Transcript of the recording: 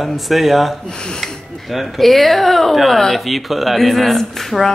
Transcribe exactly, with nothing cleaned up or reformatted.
See ya. Don't put Ew. Don't, if you put that in this is it.